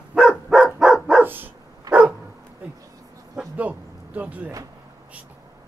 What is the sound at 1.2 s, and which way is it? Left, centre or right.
Dog, right.